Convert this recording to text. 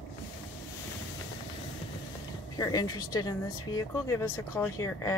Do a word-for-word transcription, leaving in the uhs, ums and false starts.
If you're interested in this vehicle, give us a call here at